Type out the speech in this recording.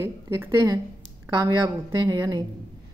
देखते हैं कामयाब होते हैं या नहीं।